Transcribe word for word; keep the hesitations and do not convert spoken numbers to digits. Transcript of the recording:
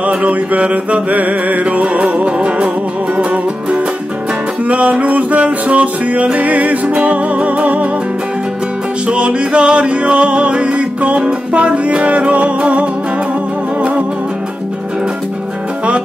Y verdadero, la luz del socialismo, solidario y compañero.